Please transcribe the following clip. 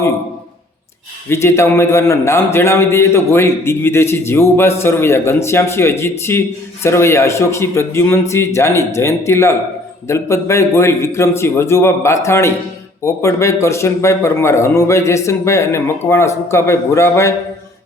આવ્યું. વિજેતા ઉમેદવારના નામ જણાવી દઈએ તો ગોહિલ દિગ્વિજયસિંહ જીવુબા, સરવૈયા ઘનશ્યામસિંહ અજીતસિંહ, સરવૈયા અશોકસિંહ પ્રદ્યુમનસિંહ, જાની જયંતિલાલ દલપતભાઈ ગોહિલ, વિક્રમસિંહ વજુભા બાથાણી, પોપટભાઈ કરશનભાઈ પરમાર, હનુભાઈ જયસંગભાઈ અને મકવાણા સુખાભાઈ ભૂરાભાઈ.